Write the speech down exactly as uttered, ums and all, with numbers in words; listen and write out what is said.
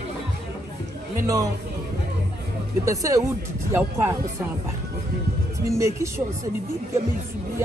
Me no, mepɛ sɛ wodidi a wokɔ a wosan ba. Nti me make sure sɛ biribi bia meyi so.